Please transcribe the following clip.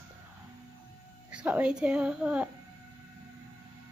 Stop right there.